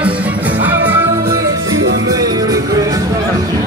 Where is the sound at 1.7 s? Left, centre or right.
Right.